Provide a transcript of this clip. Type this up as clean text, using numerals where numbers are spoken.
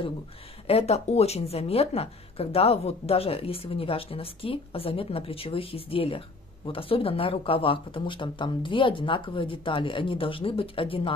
Это очень заметно, когда вот даже если вы не вяжете носки, а заметно на плечевых изделиях. Вот особенно на рукавах, потому что там две одинаковые детали, они должны быть одинаковые.